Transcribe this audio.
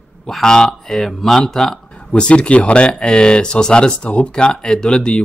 Waxaa maanta wasiirkii hore ee soo saarista hubka ee dowladda.